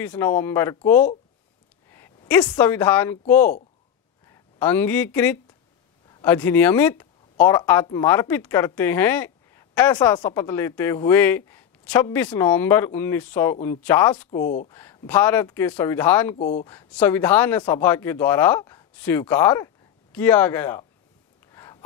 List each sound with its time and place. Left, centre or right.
0.0 s a woman's voice: centre
14.4 s speech: left
14.7 s speech: centre
16.3 s speech: left
16.6 s speech: centre
21.5 s a sound: centre